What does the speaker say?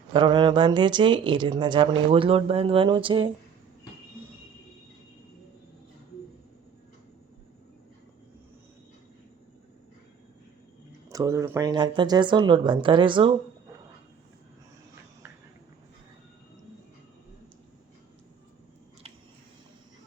પરોઠાને બાંધીએ છીએ એ રીતના જ આપણે એવો જ લોટ બાંધવાનો છે. થોડું થોડું પાણી નાખતા જઈશું, લોટ બાંધતા રહીશું.